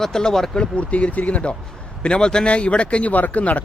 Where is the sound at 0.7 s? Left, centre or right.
Left.